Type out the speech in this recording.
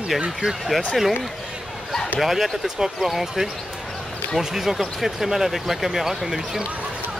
Il y a une queue qui est assez longue. On verra bien quand est-ce qu'on va pouvoir rentrer. Bon, je vise encore très très mal avec ma caméra comme d'habitude.